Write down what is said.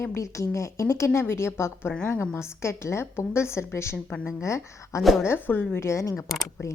எப்படி இருக்கீங்க? இன்றைக்கி என்ன வீடியோ பார்க்க போகிறோன்னா, நாங்கள் மஸ்கட்டில் பொங்கல் செலிப்ரேஷன் பண்ணுங்க. அதோட ஃபுல் வீடியோ தான் நீங்கள் பார்க்க போகிறீங்க.